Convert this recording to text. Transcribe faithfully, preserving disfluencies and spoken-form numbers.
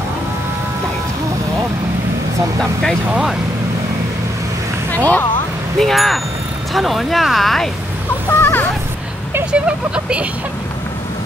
ไก่ทอดเหรอ ส้มตำไก่ทอด อันนี้เหรอ นี่ไง ถนนใหญ่ เขาป้า แกชื่อว่าปกติฉัน